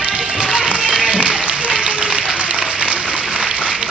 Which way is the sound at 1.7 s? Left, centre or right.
Right.